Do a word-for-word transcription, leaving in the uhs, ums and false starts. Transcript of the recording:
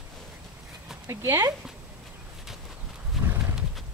Again?